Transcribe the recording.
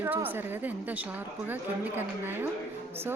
చూసారు కదా ఎంత షార్ప్గా కిందికని ఉన్నాయో. సో.